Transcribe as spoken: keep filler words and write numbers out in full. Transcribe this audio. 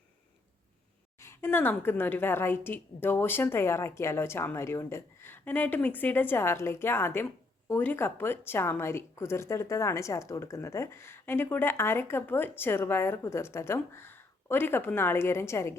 എന്നാൽ നമുക്കിന്നൊരു വെറൈറ്റി ദോശ തയ്യാറാക്കിയാലോ ചാമരി കൊണ്ട്. അതിനായിട്ട് മിക്സിയുടെ ജാറിലേക്ക് ആദ്യം ഒരു കപ്പ് ചാമരി കുതിർത്തെടുത്തതാണ് ചേർത്ത് കൊടുക്കുന്നത്. അതിന്റെ കൂടെ അര കപ്പ് ചെറുപയർ കുതിർത്തതും ഒരു കപ്പ് നാളികേരം ചിരകി.